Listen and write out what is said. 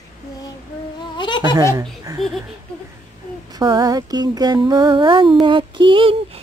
Pakinggan mo ang aking.